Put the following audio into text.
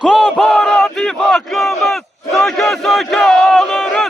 Kooperatif hakkımız, söke söke alırız.